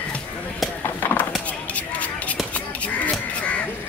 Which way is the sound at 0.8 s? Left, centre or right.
Left.